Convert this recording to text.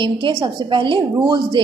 के सबसे पहले रूल्स।